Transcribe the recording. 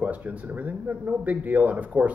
Questions and everything. No big deal. And of course,